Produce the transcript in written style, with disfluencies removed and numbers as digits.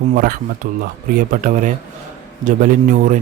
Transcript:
വറഹ്മത്തുള്ളാഹി. പ്രിയപ്പെട്ടവരെ, ജബലുന്നൂറിന്റെ